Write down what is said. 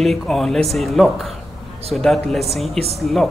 Click on, let's say, lock. So that lesson is locked.